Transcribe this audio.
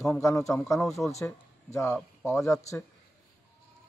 ধমকানো চমকানোও চলছে যা পাওয়া যাচ্ছে।